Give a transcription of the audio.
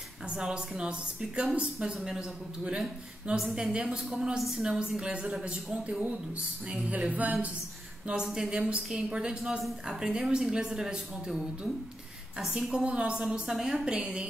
As aulas que nós explicamos mais ou menos a cultura, nós entendemos como nós ensinamos inglês através de conteúdos, né, relevantes. Nós entendemos que é importante nós aprendermos inglês através de conteúdo, assim como nossos alunos também aprendem.